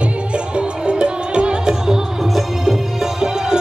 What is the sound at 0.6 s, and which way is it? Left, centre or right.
Music, right.